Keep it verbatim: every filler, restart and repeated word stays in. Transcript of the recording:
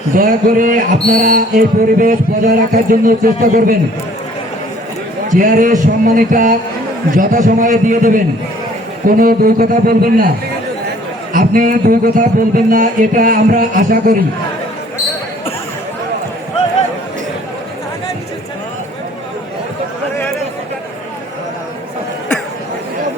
দয়া করে আপনারা এই পরিবেশ বজায় রাখার জন্য চেষ্টা করবেন। চেয়ারের সম্মানিতা যথাসময়ে দিয়ে দেবেন, কোনো দুই কথা বলবেন না। আপনি দুই কথা বলবেন না, এটা আমরা আশা করি।